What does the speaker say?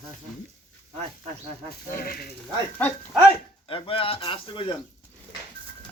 একবার আসতে কই যান।